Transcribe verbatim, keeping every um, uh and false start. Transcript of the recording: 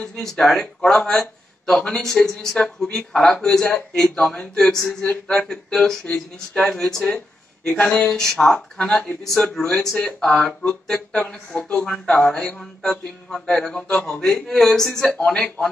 জিনিস ডাইরেক্ট করা হয় তখনই সেই জিনিসটা খুবই খারাপ হয়ে যায়। এই দময়ন্তী ওয়েব সিরিজটার ক্ষেত্রেও সেই জিনিসটাই হয়েছে। এখানে সাতখানা এপিসোড রয়েছে, আর প্রত্যেকটা মানে কত ঘন্টা, আড়াই ঘন্টা তিন ঘন্টা এরকম তো হবেই। এই ওয়েব সিরিজে অনেক।